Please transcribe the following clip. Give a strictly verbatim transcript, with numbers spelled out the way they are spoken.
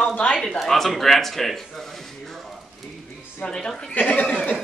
All die tonight. I want some Grant's cake. Ron, I don't think.